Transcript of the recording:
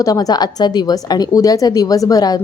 होता माझा आजचा दिवस आणि उद्याचा दिवसभर.